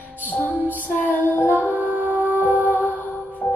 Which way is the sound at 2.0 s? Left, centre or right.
Left.